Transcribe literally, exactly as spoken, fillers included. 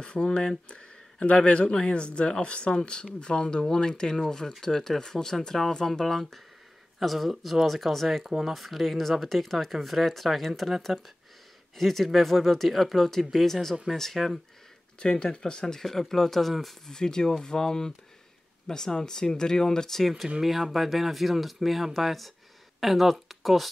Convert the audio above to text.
Telefoonlijn. En daarbij is ook nog eens de afstand van de woning tegenover de telefooncentrale van belang. En zo, zoals ik al zei, ik woon afgelegen, dus dat betekent dat ik een vrij traag internet heb. Je ziet hier bijvoorbeeld die upload die bezig is op mijn scherm. tweeëntwintig procent geüpload, dat is een video van, best aan het zien, driehonderdzeventig megabyte, bijna vierhonderd megabyte. En dat kost